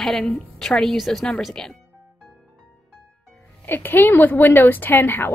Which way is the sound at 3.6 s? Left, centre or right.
Left.